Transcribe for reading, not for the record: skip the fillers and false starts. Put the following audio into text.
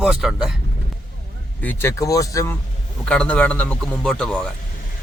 പോസ്റ്റുണ്ട്. ഈ ചെക്ക് പോസ്റ്റും കടന്ന് വേണം നമുക്ക് മുമ്പോട്ട് പോകാൻ.